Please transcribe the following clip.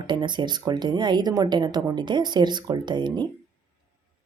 ಮೊಟ್ಟೆನ ಸೇರಿಸ್ಕೊಳ್ತೀನಿ. 5 ಮೊಟ್ಟೆನ ತೊಗೊಂಡಿದ್ದೆ, ಸೇರಿಸ್ಕೊಳ್ತಾ ಇದ್ದೀನಿ.